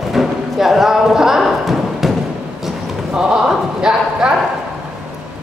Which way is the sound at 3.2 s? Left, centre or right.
Centre.